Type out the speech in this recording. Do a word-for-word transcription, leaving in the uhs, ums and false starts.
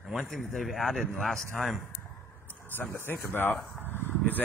And one thing that they've added in the last time, something to think about, is